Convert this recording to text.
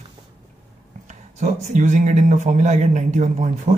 So using it in the formula, I get 91.4.